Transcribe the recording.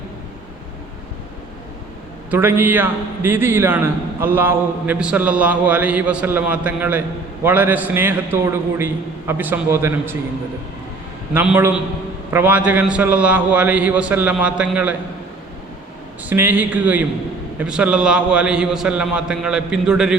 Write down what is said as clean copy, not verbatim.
തുടങ്ങിയ രീതിയിലാണ് അള്ളാഹു നബി സല്ലല്ലാഹു അലൈഹി വസല്ലമ തങ്ങളെ വളരെ സ്നേഹത്തോടുകൂടി അഭിസംബോധനം ചെയ്യുന്നത്. നമ്മളും പ്രവാചകൻ സല്ലല്ലാഹു അലൈഹി വസല്ലമ തങ്ങളെ സ്നേഹിക്കുകയും നബി സല്ലല്ലാഹു അലൈഹി വസല്ലമ തങ്ങളെ പിന്തുടരുകയും.